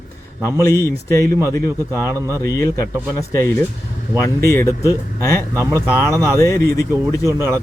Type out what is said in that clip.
നമ്മൾ ഈ ഇൻസ്റ്റയിലും അതിലുമൊക്കെ കാണുന്ന റിയൽ കട്ടപ്പന സ്റ്റൈല് വണ്ടി എടുത്ത് നമ്മൾ കാണുന്ന അതേ രീതിക്ക് ഓടിച്ചുകൊണ്ട്.